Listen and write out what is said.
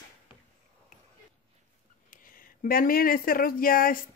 Vean, miren, este arroz ya está.